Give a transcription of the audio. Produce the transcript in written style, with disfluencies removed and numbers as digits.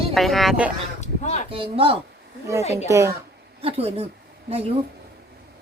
ไปหาแท้ แกงบ่ เลยจังเกง เอาถ้วยหนึ่งได้อยู่